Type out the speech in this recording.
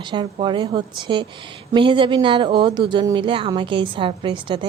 আসার পরে হচ্ছে মেহেজাবিন আর ও দুজন মিলে আমাকে এই সারপ্রাইজটা দেয়।